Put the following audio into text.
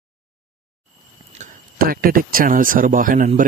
Tractor Tech channel சார்பாக நண்பர்கள்.